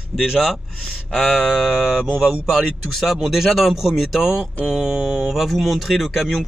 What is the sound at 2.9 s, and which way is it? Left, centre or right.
Speech, centre.